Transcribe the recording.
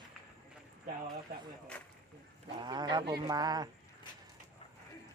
เจ้าแล้วจะเลย มาครับผมมา